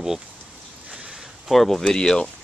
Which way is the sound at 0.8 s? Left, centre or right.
Right.